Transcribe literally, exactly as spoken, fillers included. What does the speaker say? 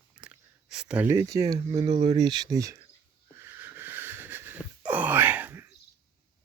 Століття минулорічний. Ой.